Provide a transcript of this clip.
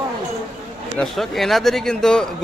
দর্শক, এনাদেরই কিন্তু।